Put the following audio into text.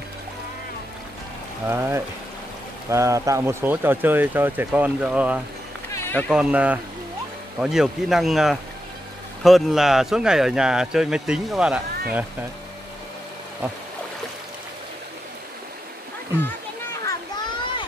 Đấy. Và tạo một số trò chơi cho trẻ con, cho các con có nhiều kỹ năng hơn là suốt ngày ở nhà chơi máy tính các bạn ạ.